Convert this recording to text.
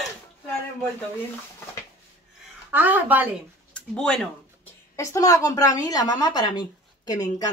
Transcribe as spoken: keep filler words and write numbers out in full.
Lo han envuelto bien. Ah, vale. Bueno, esto me lo ha comprado a mí la mamá para mí, que me encanta.